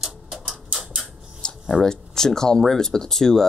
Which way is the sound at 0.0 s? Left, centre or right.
Centre.